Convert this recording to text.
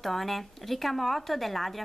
Ricamo 8 dell'Adria.